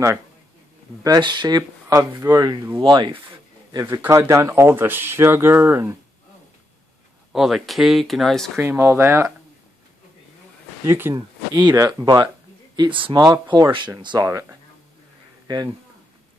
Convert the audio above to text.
The best shape of your life. If you cut down all the sugar and all the cake and ice cream, all that, you can eat it, but eat small portions of it. And